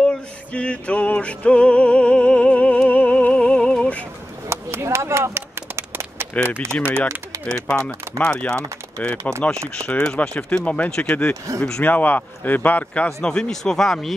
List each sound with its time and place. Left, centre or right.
0.0 s music: centre
4.5 s a sound: right
6.7 s a man's voice: left
7.4 s a man's voice: centre